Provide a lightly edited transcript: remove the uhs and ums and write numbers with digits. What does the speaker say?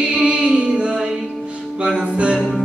Y van a hacer.